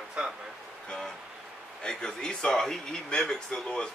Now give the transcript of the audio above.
Top, man. Hey, because Esau, he mimics the Lord's.